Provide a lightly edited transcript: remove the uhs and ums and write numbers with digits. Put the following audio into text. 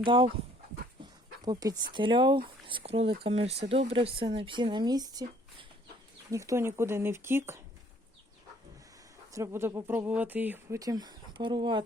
Дав, попідстеляв, з кроликами все добре, всі на місці. Ніхто нікуди не втік. Треба буде попробувати їх потім парувати.